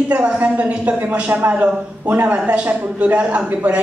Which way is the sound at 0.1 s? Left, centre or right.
Right.